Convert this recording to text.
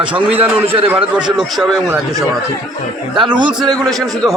সংবিধান অনুসারে ভারতবর্ষের লোকসভা এবং রাজ্যসভা আছে, তার রুলস রেগুলেশন শুধু।